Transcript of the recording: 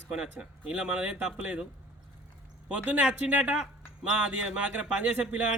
తీసుకొని వచ్చిన. ఇలా మనదేం తప్పులేదు. పొద్దున్నే వచ్చిండట మా దగ్గర పనిచేసే పిల్లగాడు.